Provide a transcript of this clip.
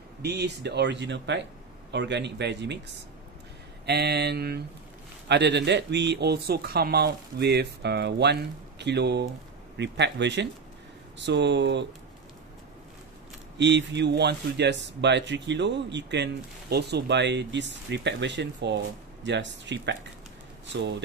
This is the original pack, organic Vegimix. And other than that, we also come out with a 1 kilo repack version. So if you want to just buy 3 kilo, you can also buy this repack version for just 3 pack. So